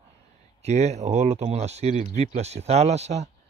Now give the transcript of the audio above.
Και όλο το μοναστήρι δίπλα στη θάλασσα.